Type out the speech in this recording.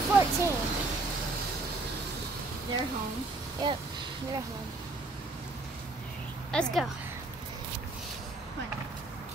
14. They're home. Yep, they're home. Let's go. Come on.